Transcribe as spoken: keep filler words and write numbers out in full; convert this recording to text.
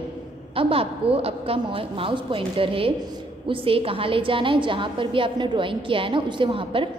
अब आपको आपका माउस पॉइंटर है उसे कहाँ ले जाना है, जहाँ पर भी आपने ड्राइंग किया है ना उसे वहाँ पर।